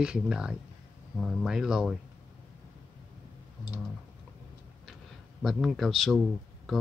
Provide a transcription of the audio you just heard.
Hiện đại, máy lồi, bánh cao su.